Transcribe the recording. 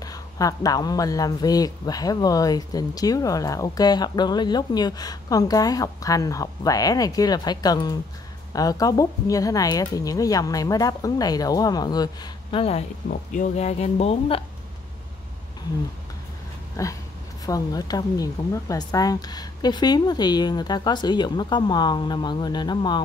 Hoạt động mình làm việc vẽ vời trình chiếu rồi là ok. Hoặc đôi lúc như con cái học hành học vẽ này kia là phải cần có bút như thế này thì những cái dòng này mới đáp ứng đầy đủ ha mọi người. Nó là X1 Yoga Gen 4 đó. Đây, phần ở trong nhìn cũng rất là sang. Cái phím thì người ta có sử dụng nó có mòn nè mọi người nè, nó mòn.